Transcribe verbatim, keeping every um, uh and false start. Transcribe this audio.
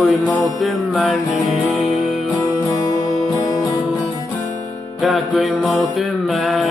Ímóti mær nú. Tak ímóti mær.